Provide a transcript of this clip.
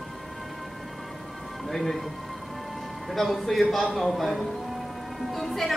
नहीं नहीं बेटा, मुझसे ये पाप ना हो पाएगा। तुमसे ना।